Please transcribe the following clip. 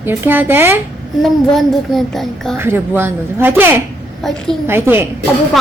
이렇게 해야 돼. 난 무한도전했다니까. 그래, 무한도전. 화이팅! 화이팅. 화이팅! 아, 뭐가.